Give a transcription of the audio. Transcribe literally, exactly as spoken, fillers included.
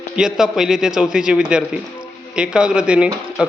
इयत्ता पहिली ते चौथीचे विद्यार्थी एकाग्रतेने.